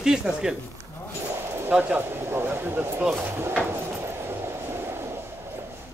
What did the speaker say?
Ti si na skeli. Ćao, ćao, dobro, ja sam da si dole.